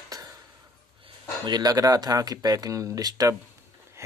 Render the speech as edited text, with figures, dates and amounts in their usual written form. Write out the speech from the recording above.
मुझे लग रहा था कि पैकिंग डिस्टर्ब।